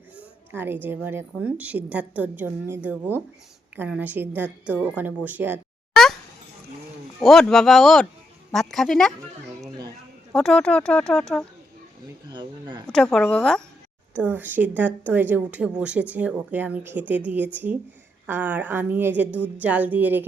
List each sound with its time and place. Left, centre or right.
0.5 s speech: centre
7.2 s speech: centre
10.3 s speech: centre
12.3 s speech: centre
12.9 s speech: centre